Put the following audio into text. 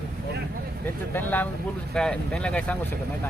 त्यांचं त्यांना आम्ही बोलू काय, त्यांना काही सांगू शकत नाही.